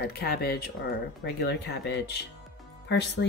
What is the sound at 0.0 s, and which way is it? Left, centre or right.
A woman's voice, left.